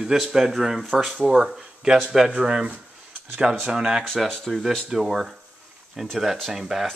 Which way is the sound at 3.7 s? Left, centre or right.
Centre.